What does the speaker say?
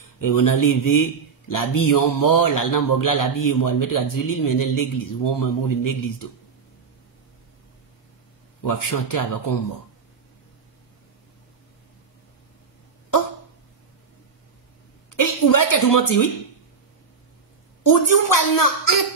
E moun nan leve, l abiye yon mò, l al nan mòg la, l abiye mò a, l met rad sou li, l mennen l legliz. Ou menm ou vin legliz tou. W ap chante avèk yon mò. Oh! E ou bay tèt ou manti wi. Ou di ou pral nan.